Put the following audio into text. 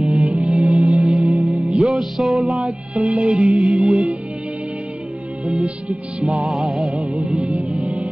You're so like the lady with the mystic smile.